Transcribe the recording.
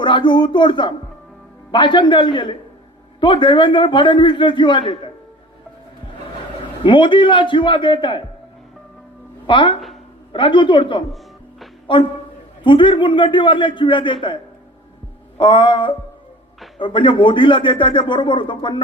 राजू तोडसाम भाषण द्यायला गेले, तो देवेंद्र फडणवीसला शिवा देत आहे, मोदीला शिवा देत आहे. हा राजू तोडसाम आणि सुधीर मुनगंटीवारला शिव्या देत आहे. म्हणजे मोदीला देत आहे ते बरोबर होतं, पण.